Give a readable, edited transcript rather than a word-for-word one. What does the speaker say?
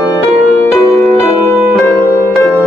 (no speech)